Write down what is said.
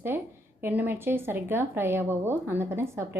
ఎండుమిర్చి సరిగ్గా ఫ్రై అవ్వవు, అందుకని సపరేట్.